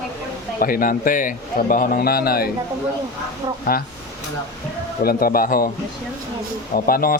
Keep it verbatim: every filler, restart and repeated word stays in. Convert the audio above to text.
Pahinante, trabaho ng nanay. Ha? Walang trabaho. O, paano nga?